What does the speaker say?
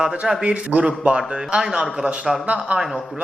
Sadece bir grup vardı. Aynı arkadaşlarla aynı okulda.